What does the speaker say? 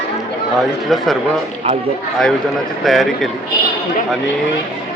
इथलं सर्व आयोजनाची तयारी केली आणि.